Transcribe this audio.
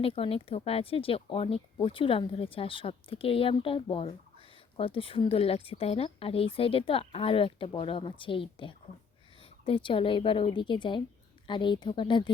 অনেক অনেক থোকা আছে যে অনেক প্রচুর আম ধরেছে, আর সব থেকে এই আমটা বড়, কত সুন্দর লাগছে তাই না? আর এই সাইডে তো আরও একটা বড় আম আছে, এই দেখো। তো চলো এবার ওইদিকে যাই। আর এই থোকাটা।